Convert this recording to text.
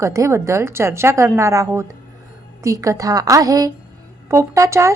कथेबद्दल चर्चा करणार आहोत. ती कथा आहे पोपटाच्या.